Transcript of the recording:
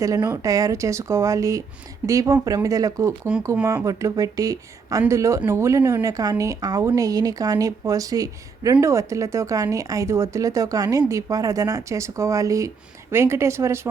తయారు చేసుకోవాలి. దీపం ప్రమిదలకు కుంకుమ బొట్లు పెట్టి అందులో నువ్వుల నూనె కానీ ఆవు నెయ్యిని కానీ పోసి 2 ఒత్తులతో కానీ 5 ఒత్తులతో కానీ దీపారాధన చేసుకోవాలి. వెంకటేశ్వర స్వామి.